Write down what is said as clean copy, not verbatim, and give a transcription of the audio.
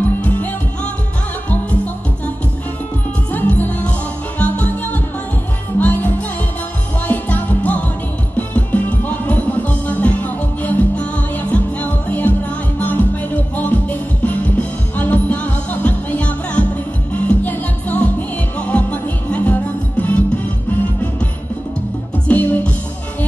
เพียงทางตาคงสมใจ ฉันจะเล่ากล่าวตอนย้อนไป อายุแค่ใดไว้จำพอดี พอทุ่มมาตรงมาแต่งมาองค์เยี่ยมกายชักแถวเรียงรายมาไปดูของดี อารมณ์หนาวก็พัดมายามราตรีเย็นลังสองพี่ก็ออกมาที่แท่นรัง ชีวิต